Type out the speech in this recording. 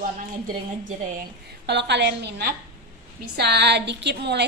Warna ngejreng-ngejreng. Kalau kalian minat bisa di keep mulai.